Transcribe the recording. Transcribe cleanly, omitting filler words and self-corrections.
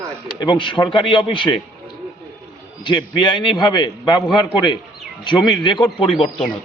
এবং সরকারি অফিসে যে বেআইনিভাবে ব্যবহার করে জমির রেকর্ড পরিবর্তন হচ্ছে।